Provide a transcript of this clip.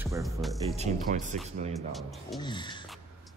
Square foot, $18.6 million.